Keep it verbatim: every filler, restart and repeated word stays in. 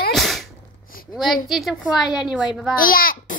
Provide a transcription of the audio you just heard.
Well, just subscribe anyway. Bye bye. Yeah.